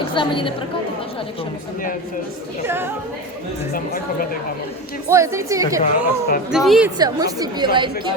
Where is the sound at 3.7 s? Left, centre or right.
Left.